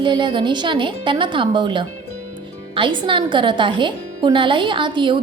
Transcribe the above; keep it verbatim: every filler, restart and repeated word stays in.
गणेशाने त्यांना थांबवलं. आई स्नान करत आहे, कुणालाही आत येऊ.